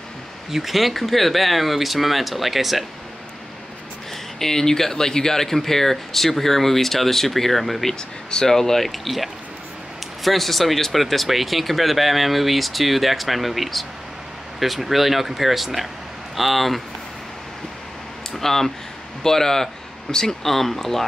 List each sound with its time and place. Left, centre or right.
0.5 s speech: centre
4.4 s speech: centre
8.3 s speech: centre
8.8 s speech: centre
18.3 s speech: centre
20.4 s speech: centre